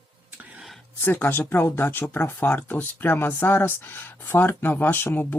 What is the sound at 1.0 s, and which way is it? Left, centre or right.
Speech, left.